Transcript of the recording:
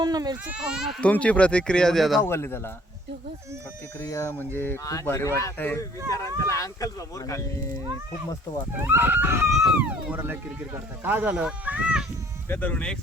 मिरची खाऊ घातली. तुमची प्रतिक्रिया द्या आता. खाऊ घालली त्याला. प्रतिक्रिया म्हणजे खूप भारी वाटतंय आणि खूप मस्त वातावरण आहे. पोराला किरकिर करताय. काय झालं? धरून एक.